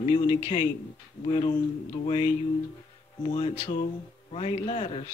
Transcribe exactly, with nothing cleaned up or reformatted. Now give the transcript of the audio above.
Communicate with them the way you want to. Write letters.